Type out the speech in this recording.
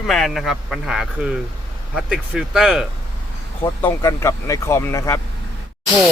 แมนนะครับ ปัญหาคือพลาสติกฟิลเตอร์ โค้ดตรงกันกับในคอมนะครับ โห